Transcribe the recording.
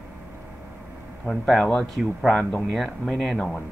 เพราะแปลว่า Q prime ตรงนี้ไม่แน่นอน